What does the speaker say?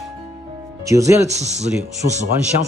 就是要吃石榴，说实话，你想。